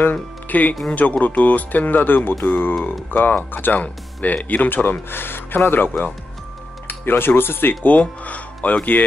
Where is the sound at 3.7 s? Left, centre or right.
Left.